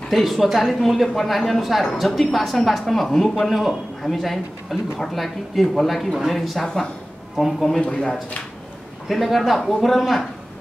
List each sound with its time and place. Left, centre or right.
0.1 s speech: centre
6.6 s a woman's voice: centre
7.3 s speech: centre
7.8 s speech: centre
9.1 s speech: centre